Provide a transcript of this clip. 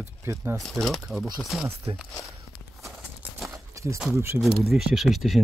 15 rok albo 16. Dwie stówy przebiegu, 206 tysięcy.